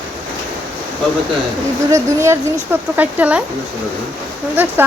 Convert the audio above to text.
ইঁদুরে দুনিয়ার জিনিসপত্র কাটতে লাই। দেখছো?